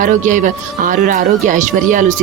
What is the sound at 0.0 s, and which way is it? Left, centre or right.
A woman's voice, right.